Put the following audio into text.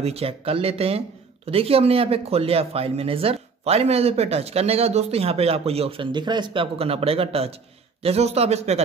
अभी चेक कर लेते हैं। तो देखिए हमने यहाँ पे खोल लिया file manager. File manager पे टच करने का दोस्तों यहाँ पे आपको ये ऑप्शन दिख रहा है, इस पे आपको करना पड़ेगा टच। जैसे दोस्तों आप इस पे।